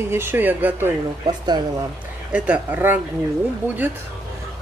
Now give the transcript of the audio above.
Еще я готовлю, поставила. Это рагу будет.